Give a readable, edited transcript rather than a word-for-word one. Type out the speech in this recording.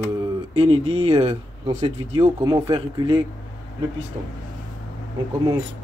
Inédit dans cette vidéo, comment faire reculer le piston. On commence.